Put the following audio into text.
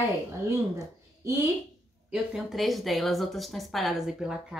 Ela, linda. E eu tenho três delas, outras estão espalhadas aí pela casa.